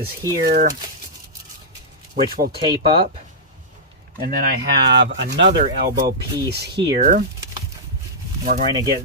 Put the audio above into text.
Here, which will tape up. And then I have another elbow piece here. We're going to get